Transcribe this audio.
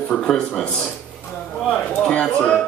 For Christmas. Cancer.